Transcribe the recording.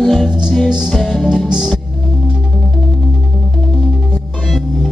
Left here standing still.